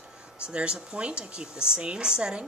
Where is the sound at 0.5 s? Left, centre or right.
Centre.